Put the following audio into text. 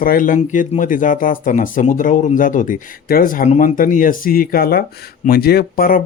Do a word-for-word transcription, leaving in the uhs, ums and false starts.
लंकेमध्ये जात असताना समुद्रावरून जात होते, त्यावेळेस हनुमंतांनी या सिंहिकाला म्हणजे परा.